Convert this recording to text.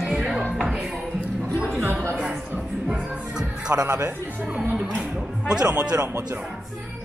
辛鍋。もちろんもちろんもちろん。